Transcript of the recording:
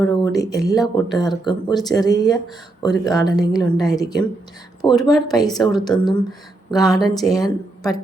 കൂടി എല്ലാ കൂട്ടുകാർക്കും ഒരു ചെറിയ ഒരു ഗാർഡനെങ്കിലും ഉണ്ടായിരിക്കും. അപ്പോൾ ഒരുപാട് പൈസ കൊടുത്തൊന്നും ഗാർഡൻ ചെയ്യാൻ.